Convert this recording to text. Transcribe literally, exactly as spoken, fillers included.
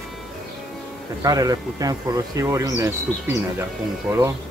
pe care le putem folosi oriunde în stupină de acum încolo.